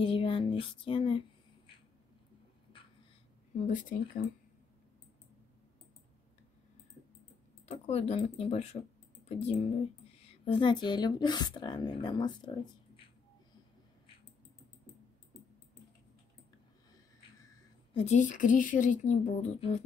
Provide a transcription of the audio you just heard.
Деревянные стены. Быстренько. Такой домик небольшой под землей. Вы знаете, я люблю странные дома строить. Надеюсь, гриферить не будут. Нужно.